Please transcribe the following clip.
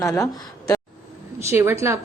तर शेवटला.